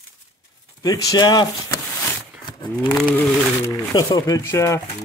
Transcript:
Big shaft. Ooh. Oh, big shaft.